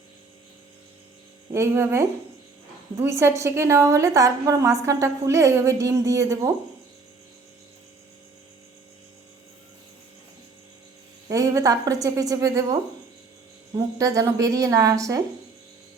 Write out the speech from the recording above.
এইভাবে দুই সাইড সেঁকে নেওয়া হলে তারপর মাঝখানটা খুলে এইভাবে ডিম দিয়ে দেব। এইভাবে তারপরে চেপে চেপে দেব, মুখটা যেন বেরিয়ে না আসে।